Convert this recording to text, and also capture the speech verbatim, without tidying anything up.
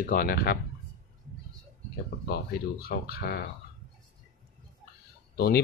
ก่อนนะครับ แค่ประกอบให้ดูคร่าวๆ ตรงนี้